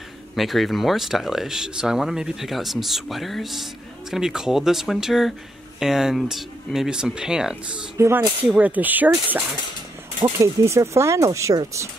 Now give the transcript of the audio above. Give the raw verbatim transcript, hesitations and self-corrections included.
Make her even more stylish. So I wanna maybe pick out some sweaters. It's gonna be cold this winter, and maybe some pants. You wanna see where the shirts are. Okay, these are flannel shirts.